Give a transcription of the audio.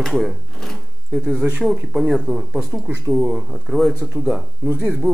Такое. Этой защелки понятно по стуку, что открывается туда. Но здесь был.